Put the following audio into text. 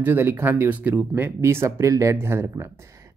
अली खान दिवस के रूप में 20 अप्रैल डेट ध्यान रखना।